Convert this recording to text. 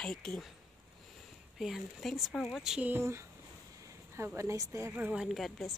Hiking. Ayan. Thanks for watching. Have a nice day, everyone. God bless.